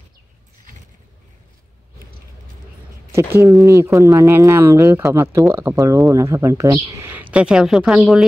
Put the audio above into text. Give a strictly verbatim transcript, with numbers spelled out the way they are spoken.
ตะกี้มีคนมาแนะนำหรือเขามาตัวก็บ่รู้นะคะเพื่อนๆแต่แถวสุพรรณบุรี